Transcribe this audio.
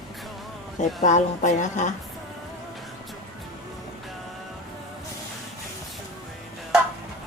ใส่ปลาลงไปนะคะ